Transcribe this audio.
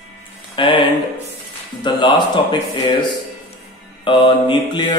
And the last topic is nuclear.